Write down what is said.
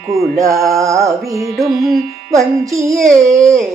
குலாவிடும் வஞ்சியே.